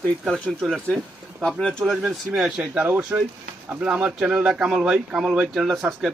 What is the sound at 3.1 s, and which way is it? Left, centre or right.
Speech, right.